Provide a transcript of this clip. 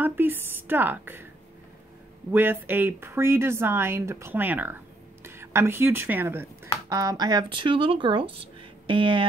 Be stuck with a pre-designed planner. I'm a huge fan of it. I have two little girls, and